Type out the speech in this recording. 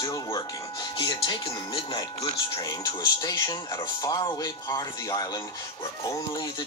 Still working. He had taken the midnight goods train to a station at a faraway part of the island where only the